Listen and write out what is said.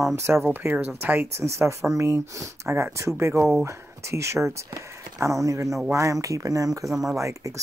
Several pairs of tights and stuff from me. I got two big old t-shirts. I don't even know why I'm keeping them because I'm like